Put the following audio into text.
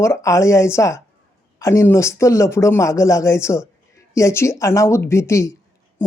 आळ यायचा आणि नसतं लफडं मागं लागायचं याची अनाहूत भीती.